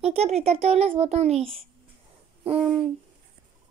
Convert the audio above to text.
Hay que apretar todos los botones.